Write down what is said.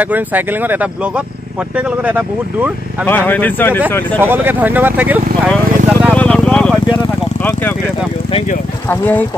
কৰিম চাইকেলিঙত এটা ব্লগত, প্ৰত্যেকৰ লগত এটা বহুত দূৰ আমি। সকলোকে ধন্যবাদ থাকিল আৰু এই যাত্ৰা আপোনালোকৰ অব্যাহত থাকক। Okay, thank you. আহি আহি।